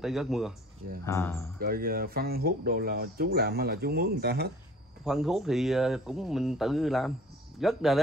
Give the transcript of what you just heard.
Tới rớt mưa. Dạ. À. Rồi phân thuốc đồ là chú làm hay là chú mướn người ta hết? Phân thuốc thì cũng mình tự làm. Rất là.